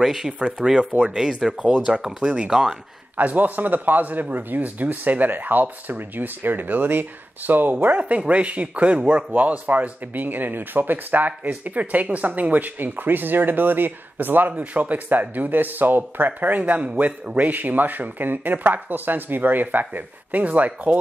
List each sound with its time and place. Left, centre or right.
0.0 s speech: centre
3.2 s speech: right
8.0 s speech: right
14.5 s speech: right